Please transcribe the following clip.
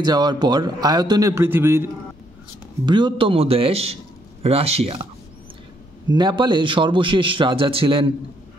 যাওয়ার পর আয়তনে পৃথিবীর বৃহত্তম দেশ রাশিয়া। নেপালের সর্বশেষ রাজা ছিলেন।